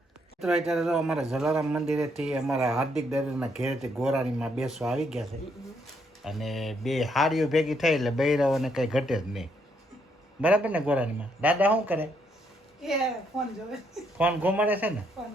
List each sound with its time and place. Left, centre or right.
0.4 s speech: centre
6.2 s a woman's voice: centre
14.2 s speech: centre